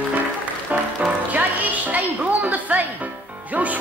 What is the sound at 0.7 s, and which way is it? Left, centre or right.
Music, right.